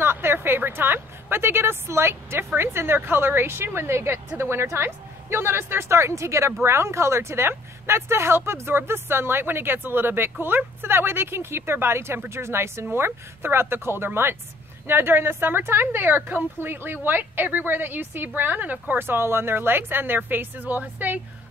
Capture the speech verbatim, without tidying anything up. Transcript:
Not their favorite time, but they get a slight difference in their coloration when they get to the winter times. You'll notice they're starting to get a brown color to them. That's to help absorb the sunlight when it gets a little bit cooler, so that way they can keep their body temperatures nice and warm throughout the colder months. Now during the summertime, they are completely white everywhere that you see brown, and of course all on their legs, and their faces will stay